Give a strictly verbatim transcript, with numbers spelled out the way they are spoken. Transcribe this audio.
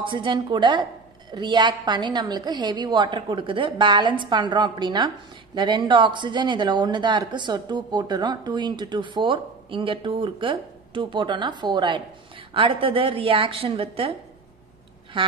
Oxygen கூட react பண்ணி நம்மளுக்கு ஹெவி வாட்டர் கொடுக்குது. பேலன்ஸ் பண்ணுறோம் அப்படின்னா இதில் ரெண்டு ஆக்சிஜன், இதில் ஒன்று தான் இருக்குது. ஸோ டூ போட்டுறோம். Two into two four, இங்கே டூ இருக்குது, டூ போட்டோம்னா ஃபோர் ஆகிடும். அடுத்தது ரியாக்ஷன் வித்.